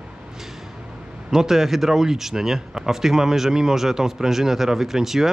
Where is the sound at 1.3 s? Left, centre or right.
Centre.